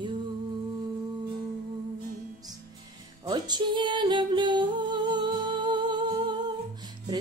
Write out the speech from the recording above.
Очень я люблю.